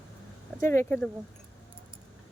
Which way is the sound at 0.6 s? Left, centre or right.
Centre.